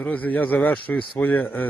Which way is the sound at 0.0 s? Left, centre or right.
Centre.